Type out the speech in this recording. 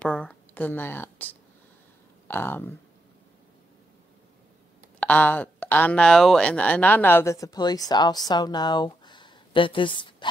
Than that. I know, and I know that the police also know that this